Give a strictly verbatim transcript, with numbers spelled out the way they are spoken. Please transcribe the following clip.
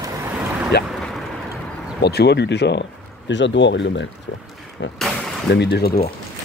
Yeah. Bon, tu vois, lui, déjà, déjà dehors, il le met, tu vois. Ouais. Il l'a mis déjà dehors.